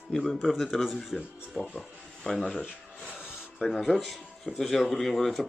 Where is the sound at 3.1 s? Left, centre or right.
Centre.